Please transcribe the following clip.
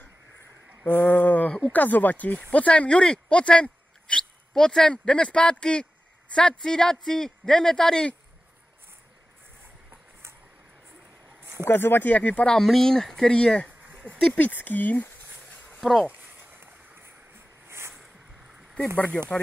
Ukazovat ti. Pojď sem, Juri, pojď sem! Pojď sem, jdeme zpátky. Saci, daci, jdeme tady. Ukazovat ti, jak vypadá mlýn, který je typickým pro... Ty brďo, tady.